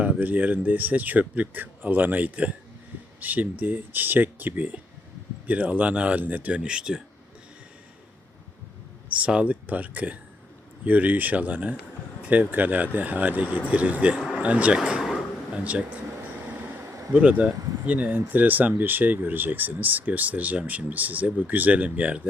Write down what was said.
Tabir yerindeyse çöplük alanıydı. Şimdi çiçek gibi bir alan haline dönüştü. Sağlık Parkı yürüyüş alanı fevkalade hale getirildi. Ancak burada yine enteresan bir şey göreceksiniz. Göstereceğim şimdi size bu güzelim yerde.